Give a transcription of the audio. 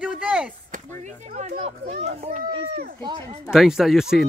Do this. The reason why I'm not playing anymore is to Things that you see in